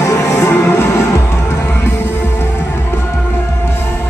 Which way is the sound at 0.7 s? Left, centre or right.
Left.